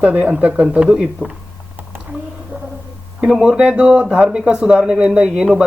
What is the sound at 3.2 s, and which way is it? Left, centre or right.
Speech, centre.